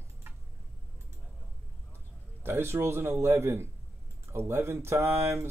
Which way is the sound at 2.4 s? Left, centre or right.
Right.